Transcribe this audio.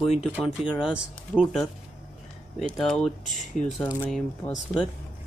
Going to configure as router without username password.